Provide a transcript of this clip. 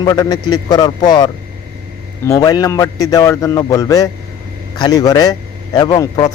বাটনে ক্লিক করার পর মোবাইল নাম্বারটি দেওয়ার জন্য বলবে খালি ঘরে, এবং প্রথম।